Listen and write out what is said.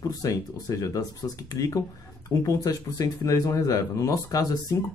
Ou seja, das pessoas que clicam, 1,7% finalizam a reserva. No nosso caso é 5.